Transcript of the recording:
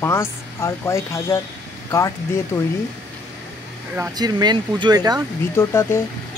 বাঁশ আর কয়েক হাজার কাঠ দিয়ে তৈরি। রাঁচির মেন পুজো এটা। ভিতরটাতে।